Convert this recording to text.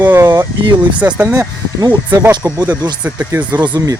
іл і все остальне, ну, це важко буде дуже це таки зрозуміти.